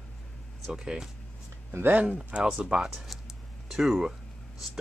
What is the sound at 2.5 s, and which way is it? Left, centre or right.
Speech, centre.